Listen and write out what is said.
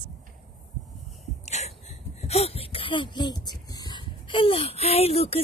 Oh my God, I'm late. Hello. Hi, Lucas.